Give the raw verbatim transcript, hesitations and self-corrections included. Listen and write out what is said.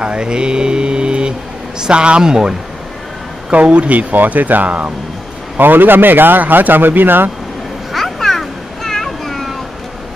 喺三門高鐵火車站。好，呢個咩㗎？下一站去邊啊？下一站加大。